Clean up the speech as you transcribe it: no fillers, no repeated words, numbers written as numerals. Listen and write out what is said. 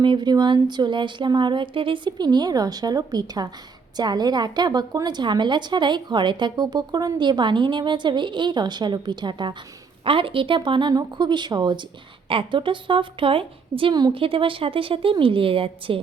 Everyone, চলে আসলাম আরও একটা রেসিপি নিয়ে, রসালো পিঠা। চালের আটা বা কোনো ঝামেলা ছাড়াই ঘরে থাকা উপকরণ দিয়ে বানিয়ে নেওয়া যাবে এই রসালো পিঠাটা। আর এটা বানানো খুবই সহজ, এতটা সফট হয় যে মুখে দেওয়ার সাথে সাথে মিলিয়ে যাচ্ছে।